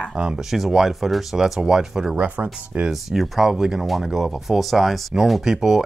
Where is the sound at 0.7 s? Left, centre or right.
Centre.